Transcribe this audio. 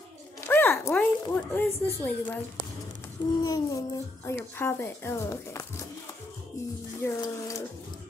Oh yeah, what is this ladybug? Oh, your puppet. Oh, okay. Your.